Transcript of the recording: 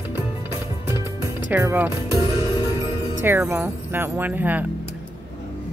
Terrible. Terrible. Not one hit.